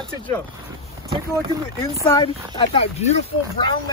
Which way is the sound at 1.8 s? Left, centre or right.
Centre.